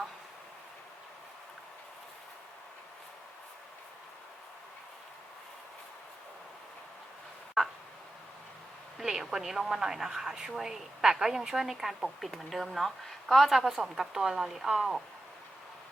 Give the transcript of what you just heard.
เหลวกว่านี้ลงมาหน่อยนะคะ ช่วยแต่ก็ยังช่วยในการปกปิดเหมือนเดิมเนาะก็จะผสมกับตัว L'Oreal